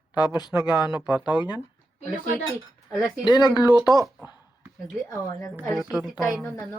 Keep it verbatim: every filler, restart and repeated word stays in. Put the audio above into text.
Tapos nag-ano pa, tawag niyan? Alas City. Alas Hindi, nagluto. Nagli, oh, nag, alas City Nagluto tayo nun, ano?